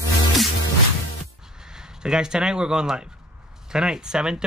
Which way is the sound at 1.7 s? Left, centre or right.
Centre.